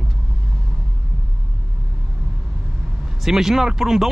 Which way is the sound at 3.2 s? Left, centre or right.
Centre.